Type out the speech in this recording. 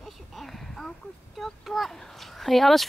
Ook een stopbord. Ga je alles